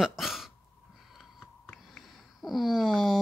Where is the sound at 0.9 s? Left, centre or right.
Centre.